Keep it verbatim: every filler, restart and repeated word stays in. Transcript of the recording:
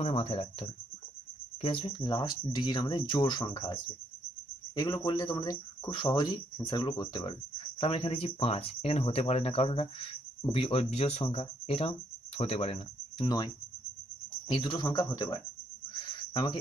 আমাদের মাথায় রাখতে হবে। কী আসবে? লাস্ট ডিজিট আমাদের জোড় সংখ্যা আসবে। এগুলো করলে তোমাদের খুব সহজেই অ্যান্সারগুলো করতে পারবে। তাহলে আমরা এখানে দেখছি পাঁচ, এখানে হতে পারে না, কারণ এটা বিজোড় সংখ্যা, এটাও হতে পারে না। নয়, এই দুটো সংখ্যা হতে পারে না। আমাকে।